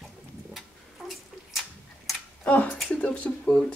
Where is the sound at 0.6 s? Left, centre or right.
Centre.